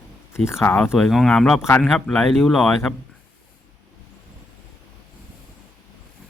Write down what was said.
สีขาวสวยงามรอบคันครับไร้ริ้วรอยครับ